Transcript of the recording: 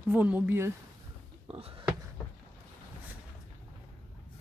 Wohnmobil.